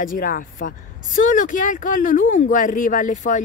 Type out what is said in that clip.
Giraffa, solo che ha il collo lungo, arriva alle foglie.